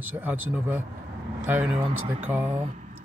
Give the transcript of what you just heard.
So it adds another owner onto the car.